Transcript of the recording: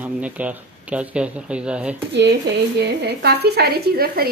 हमने क्या क्या क्या ख़रीदा है? ये है, काफ़ी सारी चीज़ें खरीदी।